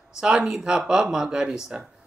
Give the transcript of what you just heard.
সা নি ধা পা মা গা রে সা।